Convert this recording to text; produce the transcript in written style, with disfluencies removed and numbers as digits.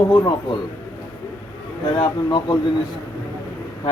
বহু নকল। তাহলে আপনি নকল জিনিস।